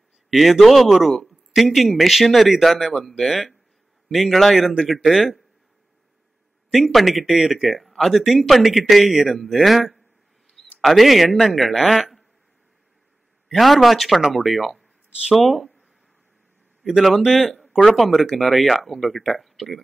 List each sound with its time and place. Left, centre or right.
0.3 s speech: centre
6.7 s speech: centre
13.5 s speech: centre
17.2 s speech: centre